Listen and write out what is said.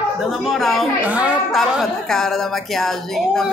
Dando a moral, tapa na cara da maquiagem.